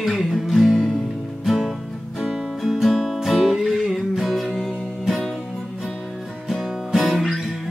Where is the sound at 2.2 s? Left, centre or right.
Right.